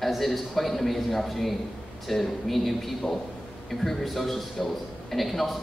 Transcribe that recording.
As it is quite an amazing opportunity to meet new people, improve your social skills, and it can also